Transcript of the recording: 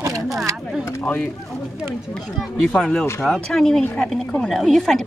Oh, you find a little crab? Tiny weeny crab in the corner. Oh, you find a